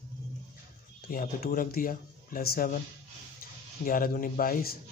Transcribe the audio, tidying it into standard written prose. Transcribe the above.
तो यहाँ पे 2 रख दिया, प्लस 7, 11 दूनी 22।